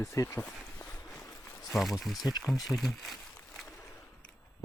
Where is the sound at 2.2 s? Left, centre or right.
Left.